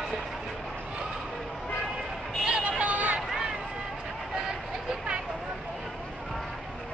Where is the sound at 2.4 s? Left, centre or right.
Right.